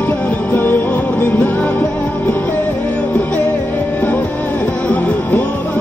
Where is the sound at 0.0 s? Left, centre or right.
Left.